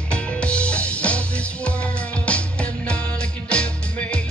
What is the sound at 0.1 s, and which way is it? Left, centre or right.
Music, centre.